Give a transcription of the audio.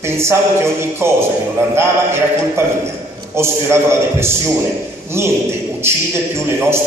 Pensavo che ogni cosa che non andava era colpa mia. Ho sfiorato la depressione. Niente uccide più le nostre.